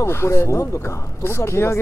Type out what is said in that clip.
もこれ何度か飛ばされてます。